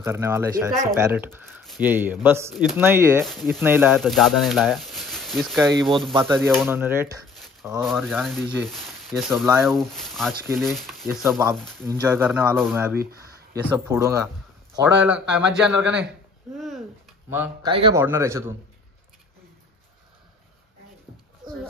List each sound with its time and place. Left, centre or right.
0.0 s speech: centre
16.5 s a sound: centre
17.6 s speech: centre